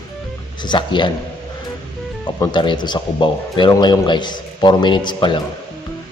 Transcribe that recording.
sasakyan papunta rito sa Cubao. Pero ngayon guys, 4 minutes pa lang.